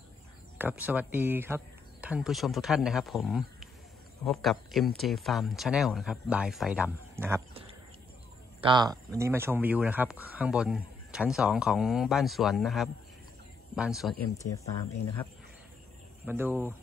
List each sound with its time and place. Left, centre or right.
0.6 s speech: centre
16.3 s speech: centre